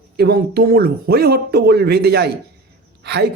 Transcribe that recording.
এবং তুমুল হই হট্টগোল বেঁধে যায়। হাই।